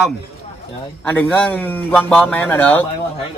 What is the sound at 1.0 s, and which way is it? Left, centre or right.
A man's voice, centre.